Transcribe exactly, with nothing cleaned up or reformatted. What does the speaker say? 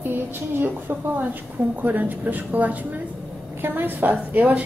E tingir com chocolate, com corante para chocolate mesmo, que é mais fácil. Eu achei.